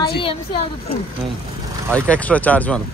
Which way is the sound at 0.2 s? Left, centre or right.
Centre.